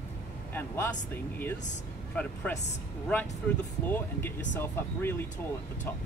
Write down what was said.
And last thing is, try to press right through the floor and get yourself up really tall at the top.